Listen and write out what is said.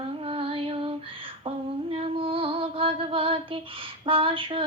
ওম নমো ভগবতে।